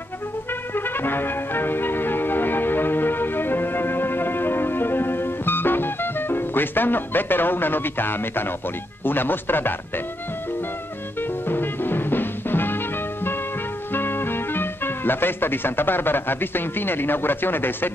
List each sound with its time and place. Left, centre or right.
0.7 s music: left
9.0 s speech: left
11.1 s music: left
13.9 s speech: left